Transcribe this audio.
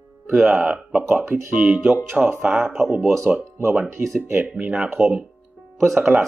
เพื่อประกอบพิธียกช่อฟ้าพระอุโบสถเมื่อวันที่ 11 มีนาคม พุทธศักราช